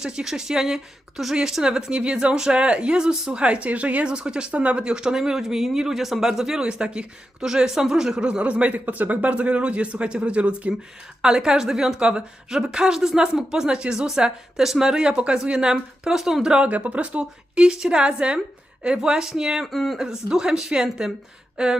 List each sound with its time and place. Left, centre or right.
0.0 s speech: centre
8.4 s speech: right
11.2 s speech: centre
16.6 s speech: right; by 19.6 s centre
19.6 s speech: centre
20.0 s speech: centre